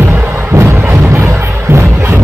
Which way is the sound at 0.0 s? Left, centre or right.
Right.